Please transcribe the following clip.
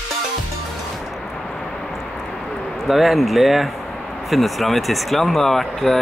Da har vi endelig funnet fram i Tyskland. Det har vært